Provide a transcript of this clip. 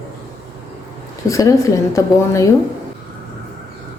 చూసారా అసలు ఎంత బాగున్నాయో.